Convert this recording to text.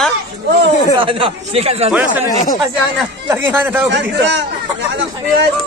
Oo. Sana. Si Sandra. Wala sa Kasi Ana, lagi Ana tawag dito. Naanak ko yan.